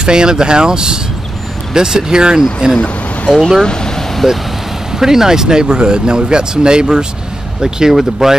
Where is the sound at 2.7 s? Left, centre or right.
Left.